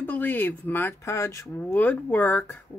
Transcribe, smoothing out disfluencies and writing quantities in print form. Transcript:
Believe Mod Podge would work